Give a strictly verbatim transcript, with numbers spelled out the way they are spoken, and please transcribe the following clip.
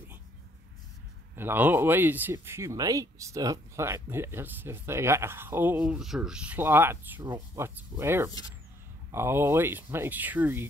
And always, if you make stuff like this, if they got holes or slots or whatsoever, always make sure you